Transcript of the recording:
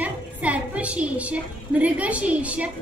Sarpashirsha, Mrigashirsha.